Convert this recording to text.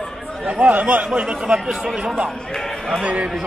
Moi, je mettrais ma pièce sur les gendarmes. Ah, mais les